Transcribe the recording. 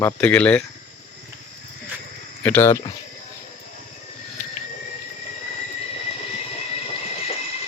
ভাবতে গেলে এটার।